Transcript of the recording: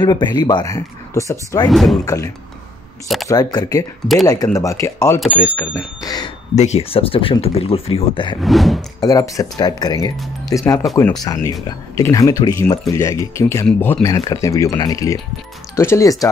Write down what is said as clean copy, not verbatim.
में पहली बार हैं तो सब्सक्राइब ज़रूर कर लें। सब्सक्राइब करके बेल आइकन दबा के ऑल पे प्रेस कर दें। देखिए, सब्सक्रिप्शन तो बिल्कुल फ्री होता है। अगर आप सब्सक्राइब करेंगे तो इसमें आपका कोई नुकसान नहीं होगा, लेकिन हमें थोड़ी हिम्मत मिल जाएगी क्योंकि हम बहुत मेहनत करते हैं वीडियो बनाने के लिए। तो चलिए स्टार्ट।